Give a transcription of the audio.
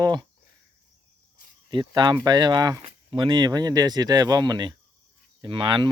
ติดตามไปว่ามื้อนี้พ่อใหญ่เดชสิได้บ่มื้อนี้ สิหมาน